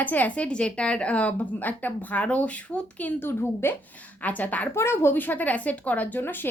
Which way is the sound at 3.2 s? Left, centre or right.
Left.